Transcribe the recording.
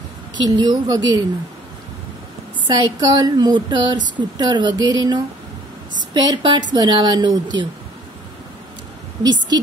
ખીલીઓ વગેરેનો. Cycle, motor, scooter વગેરેનો spare parts બનાવવાનો ઉદ્યોગ. બિસ્કિટ.